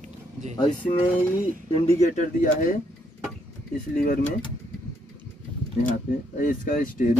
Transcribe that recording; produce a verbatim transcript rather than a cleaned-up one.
जी। और इसमें ही इंडिकेटर दिया है इस लीवर में, यहाँ पे इसका स्टेयरिंग।